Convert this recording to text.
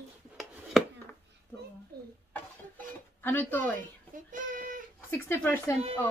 Ito. Ano ito eh? 60% off.